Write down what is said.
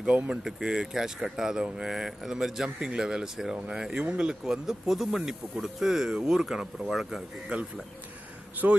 கவர்மெண்ட்டுக்கு கேஷ் கட்டாதவங்க, அந்த மாதிரி ஜம்பிங்கில் வேலை செய்கிறவங்க, இவங்களுக்கு வந்து பொது மன்னிப்பு கொடுத்து ஊருக்கு அனுப்புகிற வழக்கம் இருக்குது கல்ஃபில். ஸோ